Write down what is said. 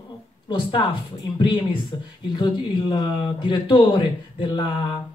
Lo staff, in primis il direttore della